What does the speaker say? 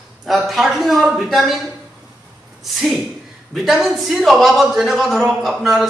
Thirdly হ'ল vitamin C. Vitamin চিৰ অভাৱত যেনেকুৱা ধৰক আপোনাৰ